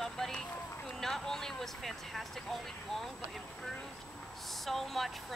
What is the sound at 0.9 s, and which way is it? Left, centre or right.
Speech, centre.